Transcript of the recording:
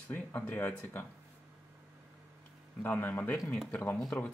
Часы Адриатика. Данная модель имеет перламутровый